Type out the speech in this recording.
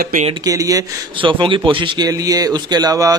Paint के लिए, सोफ़ों की पोशिश के लिए, उसके अलावा।